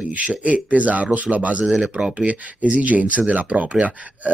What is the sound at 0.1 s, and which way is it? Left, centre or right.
Speech, right.